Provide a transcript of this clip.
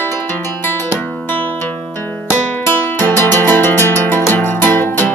(no speech)